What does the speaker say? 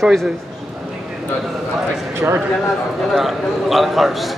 Choices. Charger. A lot of cars.